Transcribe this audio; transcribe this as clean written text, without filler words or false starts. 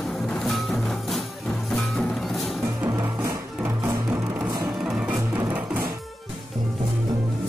(no speech)